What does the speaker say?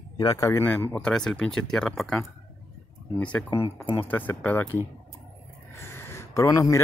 Mira, acá viene otra vez el pinche tierra para acá. Ni sé cómo está ese pedo aquí. Pero bueno, mira.